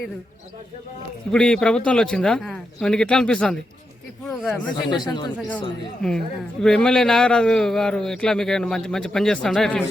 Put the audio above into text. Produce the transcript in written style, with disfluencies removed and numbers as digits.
ఇప్పుడు ఈ ప్రభుత్వంలో వచ్చిందా? మనకి ఎట్లా అనిపిస్తుంది? ఇప్పుడు మంచిగా సంతోషంగా ఉంది. ఇప్పుడు ఎమ్మెల్యే నాగరాజు గారు ఎట్లా మీకు ఏమైనా మంచి మంచి పని చేస్తాడా ఎట్లా?